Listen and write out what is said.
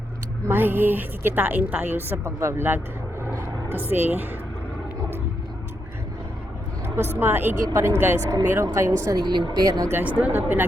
May kikitain tayo sa pagbablog. Kasi mas maigi pa rin, guys, kung meron kayong sariling pera, guys, no, na.